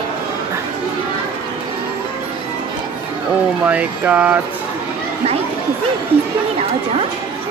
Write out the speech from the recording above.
Oh my god. 마이티켓을 비스톤에 넣어줘.